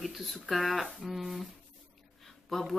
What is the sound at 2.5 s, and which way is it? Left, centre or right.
Speech, centre.